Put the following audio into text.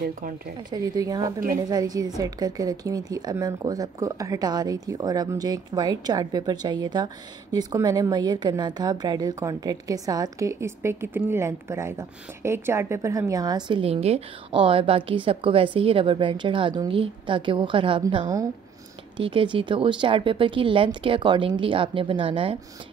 Contract. अच्छा जी, तो यहाँ पे मैंने सारी चीज़ें सेट करके रखी हुई थी। अब मैं उनको सबको हटा रही थी और अब मुझे एक white chart paper चाहिए था जिसको मैंने मेज़र करना था ब्राइडल कॉन्ट्रैक्ट के साथ कि इस पर कितनी लेंथ पर आएगा। एक चार्ट पेपर हम यहाँ से लेंगे और बाकी सबको वैसे ही रबर बैंड चढ़ा दूँगी ताकि वो ख़राब ना हो। ठीक है जी, तो उस चार्ट पेपर की लेंथ के अकॉर्डिंगली आपने बनाना है।